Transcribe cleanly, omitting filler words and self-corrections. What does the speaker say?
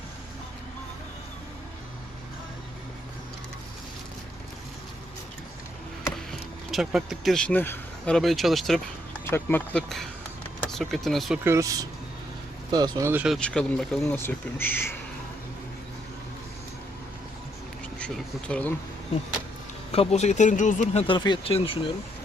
Çakmaklık girişini arabayı çalıştırıp çakmaklık soketine sokuyoruz. Daha sonra dışarı çıkalım, bakalım nasıl yapıyormuş. Şimdi şöyle kurtaralım. Kablosu yeterince uzun, her tarafa yeteceğini düşünüyorum.